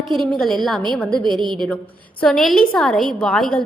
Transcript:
கிருமிகள் எல்லாமே வந்து வெளியிடணும். ஸோ நெல்லி சாறை வாய்கள்.